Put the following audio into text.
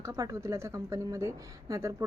नका पाठवू तिला त्या कंपनीमध्ये, नाहीतर.